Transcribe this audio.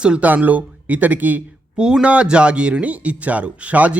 సుల్తాన్లు ఇతడికి పూనా జాగీరుని ఇచ్చారు. షాజీ.